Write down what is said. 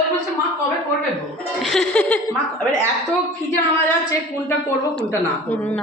বলছে মা কবে করবে গো মা, এবার এত খিদে আনা যাচ্ছে, কোনটা করবো কোনটা না করবো।